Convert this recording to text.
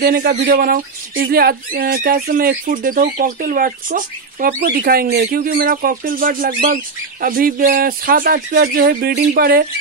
देने का वीडियो बनाऊं, इसलिए आज कैसे मैं एक फूड देता हूँ कॉकटेल बर्ड्स को, वो आपको दिखाएंगे। क्योंकि मेरा कॉकटेल बर्ड लगभग अभी 7-8 पेयर जो है ब्रीडिंग पर है।